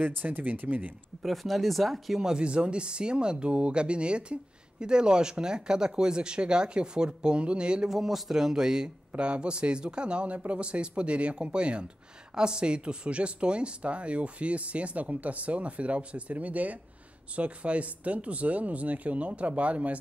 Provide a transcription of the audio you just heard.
De 120 milímetros. Para finalizar aqui uma visão de cima do gabinete, e daí lógico, né, cada coisa que chegar que eu for pondo nele, eu vou mostrando aí para vocês do canal, né, para vocês poderem acompanhando. Aceito sugestões, tá? Eu fiz ciência da computação na Federal, para vocês terem uma ideia, só que faz tantos anos, né, que eu não trabalho mais.